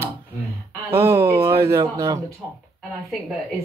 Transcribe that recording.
Oh, I don't know. The top. And I think that is.